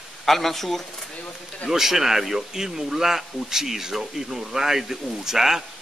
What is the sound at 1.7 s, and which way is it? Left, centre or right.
Speech, centre.